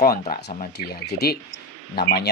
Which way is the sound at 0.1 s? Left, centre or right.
Centre.